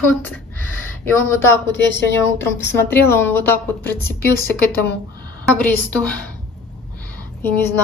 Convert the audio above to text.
Вот. И он вот так вот, я сегодня утром посмотрела, он вот так вот прицепился к этому декабристу. Я не знаю.